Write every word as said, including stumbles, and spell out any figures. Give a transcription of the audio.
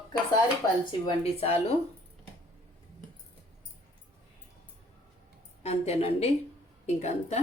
ఒక్కసారి పల్చివ్వండి చాలు, అంతేనండి. ఇంకంతా.